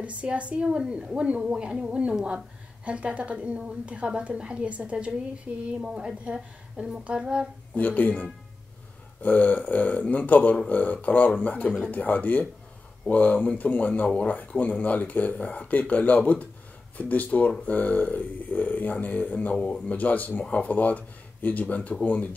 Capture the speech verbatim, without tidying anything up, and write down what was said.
السياسية والنو يعني والنواب. هل تعتقد أنه الانتخابات المحلية ستجري في موعدها المقرر؟ يقينا. ننتظر قرار المحكمة الاتحادية، ومن ثم أنه راح يكون هنالك حقيقة لابد في الدستور يعني أنه مجالس المحافظات يجب أن تكون.